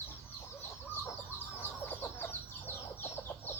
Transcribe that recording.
(no speech)